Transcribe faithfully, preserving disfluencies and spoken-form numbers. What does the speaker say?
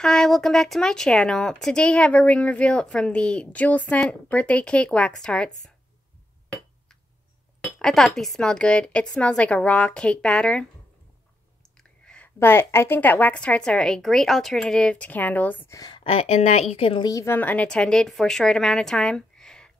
Hi, welcome back to my channel. Today I have a ring reveal from the JewelScent Birthday Cake Wax Tarts. I thought these smelled good. It smells like a raw cake batter. But I think that wax tarts are a great alternative to candles uh, in that you can leave them unattended for a short amount of time.